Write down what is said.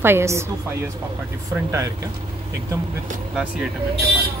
5 years. 3 to 5 years பாப்பா. டிஃப்ரெண்ட்டாக இருக்கு, எக்தம் வித் கிளாசி ஐட்டம் இருக்கு பாருங்க.